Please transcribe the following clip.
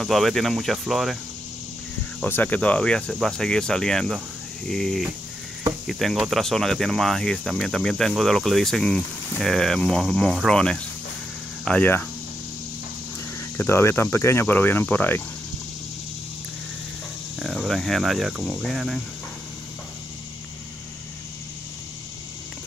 Todavía tiene muchas flores, o sea que todavía va a seguir saliendo. Y tengo otra zona que tiene más ají también. También tengo de lo que le dicen morrones allá, que todavía están pequeños, pero vienen por ahí. Berenjena allá como vienen.